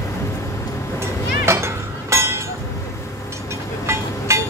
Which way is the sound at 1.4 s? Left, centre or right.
Right.